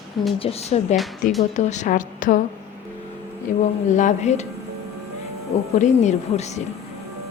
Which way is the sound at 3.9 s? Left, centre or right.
Left.